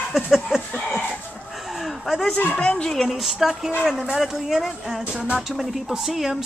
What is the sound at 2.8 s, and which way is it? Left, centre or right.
Speech, centre.